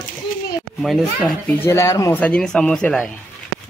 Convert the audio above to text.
मैंने उसका पिज्जे लाया और मौसा जी ने समोसे लाए।